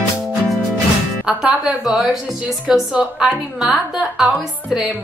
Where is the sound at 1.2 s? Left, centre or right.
Centre.